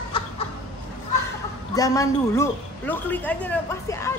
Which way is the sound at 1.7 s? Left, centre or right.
Centre.